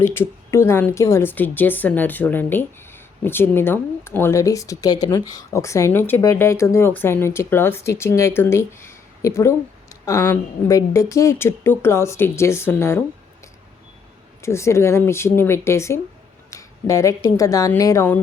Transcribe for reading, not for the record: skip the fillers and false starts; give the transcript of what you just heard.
చుట్టూ దానికి వాళ్ళు స్టిచ్ చేస్తున్నారు చూడండి. మిషన్ మీద ఆల్రెడీ స్టిక్ అవుతుంది. ఒక సైడ్ నుంచి బెడ్ అవుతుంది, ఒక సైడ్ నుంచి క్లాత్ స్టిచ్చింగ్ అవుతుంది. ఇప్పుడు బెడ్కి చుట్టూ క్లాత్ స్టిచ్ చేస్తున్నారు. చూసారు కదా, మిషన్ని పెట్టేసి డైరెక్ట్ ఇంకా దాన్నే రౌండ్.